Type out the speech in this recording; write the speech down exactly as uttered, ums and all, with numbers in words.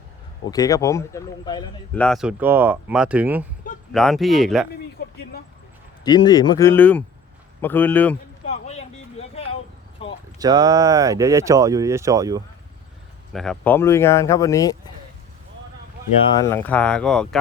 โอเคครับผม จะลงไปแล้วนะ ล่าสุดก็มาถึงร้านพี่เอกแล้ว ไม่มีคนกินเนาะ กินสิเมื่อคืนลืม เมื่อคืนลืม บอกว่าอย่างดีเหลือแค่เอาเฉาะ ใช่ เดี๋ยวจะเจาะอยู่เดี๋ยวจะเจาะอยู่นะครับ พร้อมลุยงานครับวันนี้ งานหลังคาก็